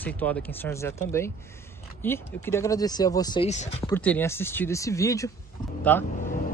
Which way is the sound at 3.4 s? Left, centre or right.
Left.